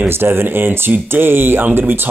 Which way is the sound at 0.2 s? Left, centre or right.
Right.